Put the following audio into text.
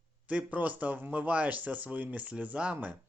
Ти просто вмиваєшся своїми сльозами.